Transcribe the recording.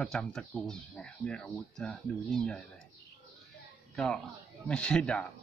ประจำตระกูลเนี่ยเรียกอาวุธจะดูยิ่งใหญ่เลย ก็ไม่ใช่ดาบ